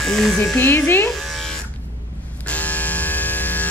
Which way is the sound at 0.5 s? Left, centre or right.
Left.